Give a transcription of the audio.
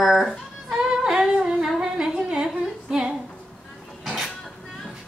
Yeah.